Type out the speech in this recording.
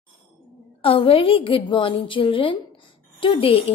A very good morning, children. Today